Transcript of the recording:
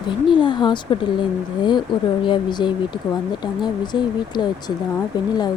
வெண்ணிலா ஹாஸ்பிட்டல்லேருந்து ஒரு வழியாக விஜய் வீட்டுக்கு வந்துட்டாங்க. விஜய் வீட்டில் வச்சு தான் வெண்ணிலாவுக்கு.